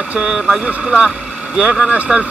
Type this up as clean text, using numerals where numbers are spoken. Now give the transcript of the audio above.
H mayúscula, llegan hasta el